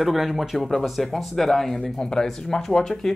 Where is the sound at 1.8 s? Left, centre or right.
Centre.